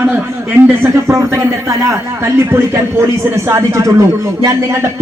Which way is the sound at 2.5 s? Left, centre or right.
Right.